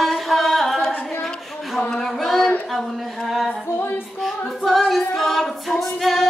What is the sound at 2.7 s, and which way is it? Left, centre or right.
Speech, centre.